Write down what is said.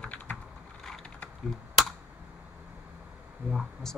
Ya,